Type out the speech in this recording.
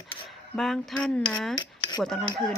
บางท่านนะปวดตอนกลางคืน